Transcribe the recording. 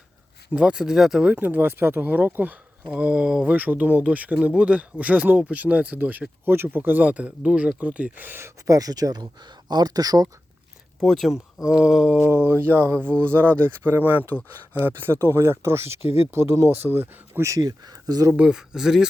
29 липня 25 року. Вийшов, думав, дощика не буде. Вже знову починається дощик. Хочу показати дуже круті, в першу чергу, артишок. Потім я заради експерименту, після того, як трошечки відплодоносили кущі, зробив зрізку.